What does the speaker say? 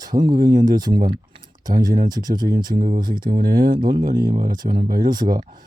1900년대 중반, 당시에는 직접적인 증거가 없었기 때문에 논란이 많았지만 바이러스가